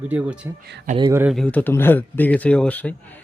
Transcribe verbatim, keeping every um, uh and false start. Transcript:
Video করছি। আর এই ঘরের ভিউ তো তোমরা দেখেছোই অবশ্যই।